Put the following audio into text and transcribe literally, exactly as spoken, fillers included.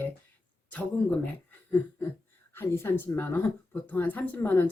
적은 금액 한 이삼십만 원, 보통 한 삼십만 원.